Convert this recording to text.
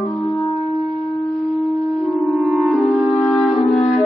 (no speech)